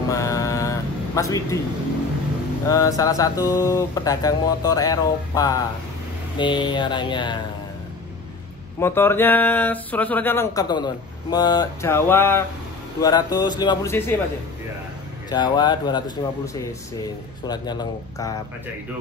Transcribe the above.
Mas Widi, salah satu pedagang motor Eropa. Nih orangnya. Motornya surat-suratnya lengkap teman-teman. Jawa 250 cc Mas ya? Iya. Jawa 250 cc, suratnya lengkap. Pajak hidup.